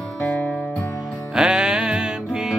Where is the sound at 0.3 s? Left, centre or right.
Left.